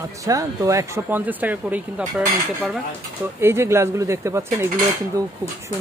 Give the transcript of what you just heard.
আচ্ছা, তো 150 টাকা করেই কিন্তু আপনারা নিতে পারবেন। তো এই যে গ্লাসগুলো দেখতে পাচ্ছেন এগুলো কিন্তু খুব সুন্দর।